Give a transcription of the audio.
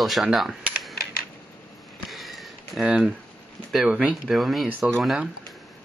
Shutting down. And bear with me, it's still going down.